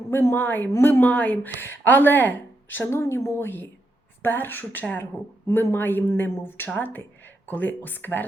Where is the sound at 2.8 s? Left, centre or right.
Left.